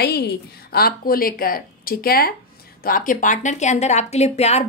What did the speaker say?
आपको लेकर, ठीक है। तो आपके पार्टनर के अंदर आपके लिए प्यार।